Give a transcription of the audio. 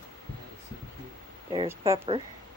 That is so cute. There's Pepper.